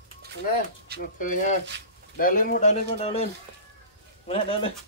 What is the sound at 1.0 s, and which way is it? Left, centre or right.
Speech, left.